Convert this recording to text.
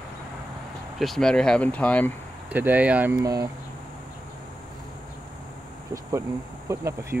Just a matter of having time. Today I'm just putting up a few